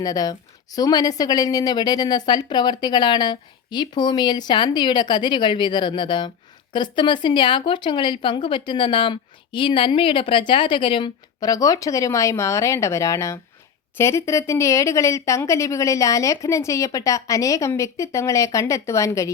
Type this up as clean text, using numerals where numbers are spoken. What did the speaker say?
സുമനസ്സുകളിൽ നിന്ന് വിടരുന്ന സൽപ്രവർത്തികളാണ് ഈ ഭൂമിയിൽ ശാന്തിയുടെ കതിരുകൾ വിതറുന്നത്. ക്രിസ്തുമസിന്റെ ആഘോഷങ്ങളിൽ പങ്കുപറ്റുന്ന നാം ഈ നന്മയുടെ പ്രചാരകരും പ്രഘോഷകരുമായി മാറേണ്ടവരാണ്. ചരിത്രത്തിന്റെ ഏടുകളിൽ തങ്കലിപികളിൽ ആലേഖനം ചെയ്യപ്പെട്ട അനേകം വ്യക്തിത്വങ്ങളെ കണ്ടെത്തുവാൻ കഴിയും.